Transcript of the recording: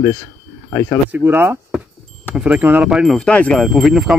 Dessa. Aí se ela segurar, quando for daqui um ano ela para de novo. Então é isso, galera. Pro vídeo não ficar